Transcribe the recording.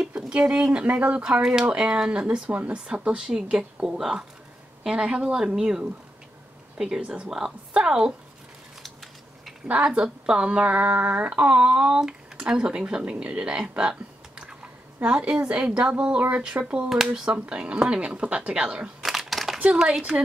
Getting Mega Lucario and this one, the Satoshi Gekkouga. And I have a lot of Mew figures as well. So that's a bummer. Aww. I was hoping for something new today, but that is a double or a triple or something. I'm not even gonna put that together. To lighten.